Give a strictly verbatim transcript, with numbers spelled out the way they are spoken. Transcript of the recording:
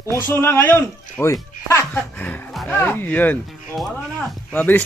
Uso na ngayon. Uy. Ayun. Oh, wala na. Mabilis.